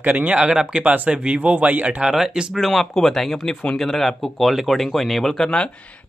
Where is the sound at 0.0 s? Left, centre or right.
Right.